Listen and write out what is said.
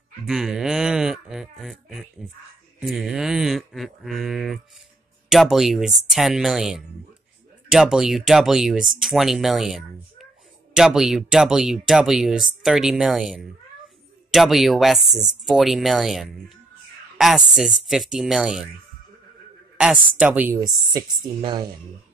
W is 10 million. WW is 20 million. WWW is 30 million. WS is 40 million. S is 50 million. SW is 60 million.